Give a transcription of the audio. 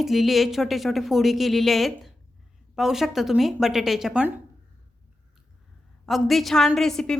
घेतलेली आहे, छोटे छोटे फोडी केलेले आहेत, पाहू शकता तुम्ही बटाट्याच्या पण. अगदी छान रेसिपी.